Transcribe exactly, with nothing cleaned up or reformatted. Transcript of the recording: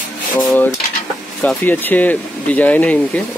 और काफ़ी अच्छे डिज़ाइन है इनके।